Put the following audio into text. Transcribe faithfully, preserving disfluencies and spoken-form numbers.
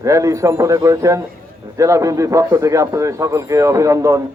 Rally সম্পন্ন করেছেন। জেলা বিএনপির পক্ষ থেকে আপনাদের সকলকে অভিনন্দন।